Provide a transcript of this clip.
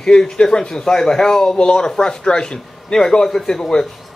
Huge difference and save a hell of a lot of frustration. Anyway guys, let's see if it works.